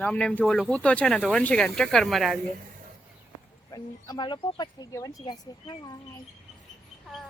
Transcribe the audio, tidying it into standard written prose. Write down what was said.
અમને એમ થયું ઓલો હું તો છે ને, તો વંશિકાને ચક્કર મરાવીએ, પણ અમારો પોપટ થઈ ગયો. વંશિકા છે હાય.